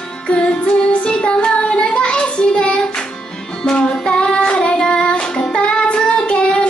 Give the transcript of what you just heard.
靴下の裏返しでもう誰が片付け。